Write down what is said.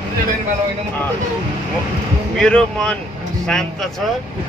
मेरो मन शान्त छ।